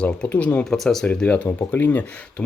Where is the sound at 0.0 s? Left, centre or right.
Centre.